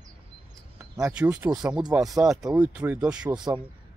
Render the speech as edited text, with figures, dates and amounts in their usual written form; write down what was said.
Znači, ustao sam u 2 sata ujutro i došao sam.